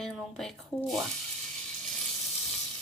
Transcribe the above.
งลงไปคั่ว